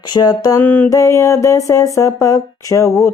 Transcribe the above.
ಕ್ಷತಂದೆಯ ದೆಸೆ ಸಪಕ್ಷವು.